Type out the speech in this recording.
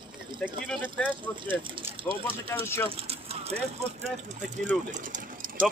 І такі люди теж воскреснуть. Слово Боже каже, що теж воскреснуть такі люди.